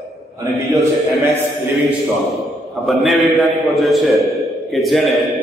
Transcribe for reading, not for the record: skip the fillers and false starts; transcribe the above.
અને બીજો છે MS Livingstone. આ બંને વૈજ્ઞાનિકો જે છે કે જેણે